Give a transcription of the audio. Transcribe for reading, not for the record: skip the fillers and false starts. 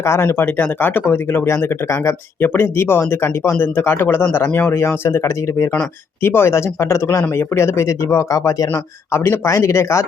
காரை நிப்பாட்டிட்டு அந்த காட்டு பகுதிக்குள்ள ஒடியாந்துக்கிட்டு இருக்காங்க. எப்படியும் தீபா வந்து கண்டிப்பாக வந்து இந்த காட்டுக்குள்ள தான் அந்த ரம்யாவும் ரியாவும் சேர்ந்து கடத்திக்கிட்டு போயிருக்கணும். தீபாவை ஏதாச்சும் பண்ணுறதுக்குள்ள நம்ம எப்படியாவது போய் தீபாவை காப்பாற்றிடணும் அப்படின்னு பயந்துக்கிட்டே.